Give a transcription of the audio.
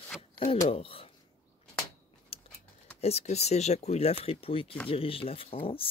Alors, est-ce que c'est Jacquouille la Fripouille qui dirige la France?